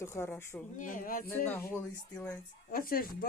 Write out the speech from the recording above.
То хорошо. Не, Ні, а це не на голий стілець. А це ж.